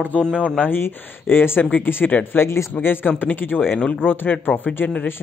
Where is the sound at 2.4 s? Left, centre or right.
Left.